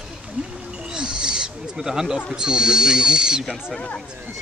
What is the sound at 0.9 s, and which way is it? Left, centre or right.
Owl, centre.